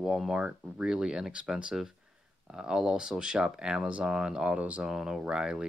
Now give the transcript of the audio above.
Walmart, really inexpensive. I'll also shop Amazon, AutoZone, O'Reilly.